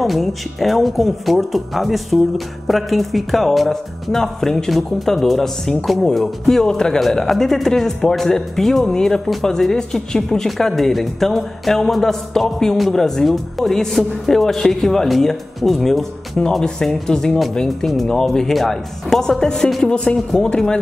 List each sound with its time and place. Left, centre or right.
0.0 s speech: centre